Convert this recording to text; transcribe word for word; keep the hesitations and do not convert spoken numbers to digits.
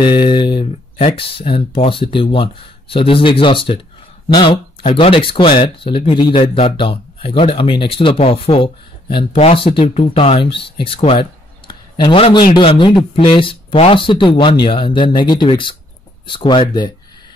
X and positive one. So this is exhausted. Now I got x squared, so let me rewrite that down. I got, I mean, x to the power four and positive two times x squared. And what I'm going to do, I'm going to place positive one here and then negative x squared there.